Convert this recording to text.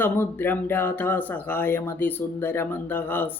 സമുദ്രം രാധാസഹായമതിസുന്ദരമന്ദഹാസം.